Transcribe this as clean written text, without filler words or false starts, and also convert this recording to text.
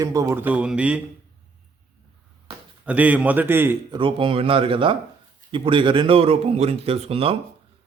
ఉంది. అది మొదటి రూపం విన్నారు కదా. ఇప్పుడు ఇక రెండవ రూపం గురించి తెలుసుకుందాం.